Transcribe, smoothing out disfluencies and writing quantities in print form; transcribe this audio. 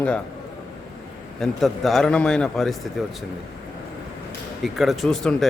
ఎంత దారుణమైన పరిస్థితి వచ్చింది ఇక్కడ చూస్తుంటే.